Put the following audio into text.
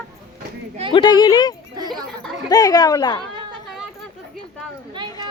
कुठे गेली? दहीगावला.